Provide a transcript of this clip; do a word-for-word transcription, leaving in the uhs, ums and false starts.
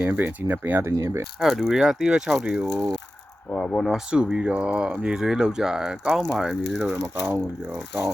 ညင်းပင်ဒီနှစ်ပင်ကဒညင်းပင်အဲ့တော့လူတွေကသစ်ရွက်ခြောက်တွေကိုဟိုပါဘောနော်စုပြီးတော့မြေဆွေးလုပ်ကြတယ်ကောင်းပါတယ်မြေဆွေးလုပ်တယ်မကောင်းဘူးပြောကောင်း။